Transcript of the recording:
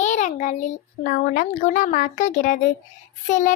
நேரங்களில் மௌனம் குணமாக்குகிறது. சில.